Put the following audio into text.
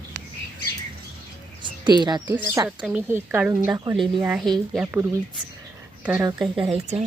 13 ते 7. तर मी ही काढून दाखवलेली आहे यापूर्वीच. तर काय करायचं?